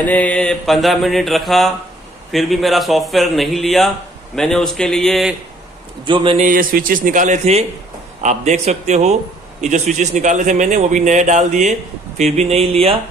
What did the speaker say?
मैंने 15 मिनट रखा, फिर भी मेरा सॉफ्टवेयर नहीं लिया। मैंने उसके लिए जो मैंने ये स्विचेस निकाले थे, आप देख सकते हो, ये जो स्विचेस निकाले थे मैंने वो भी नए डाल दिए, फिर भी नहीं लिया।